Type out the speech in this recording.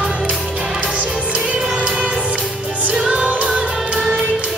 Ashes we rise, there's no one like.